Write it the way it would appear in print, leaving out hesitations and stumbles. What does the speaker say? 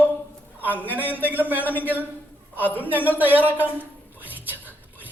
അങ്ങനെ എന്തെങ്കിലും വേണമെങ്കിൽ അതും ഞങ്ങൾ തയ്യാറാക്കാം.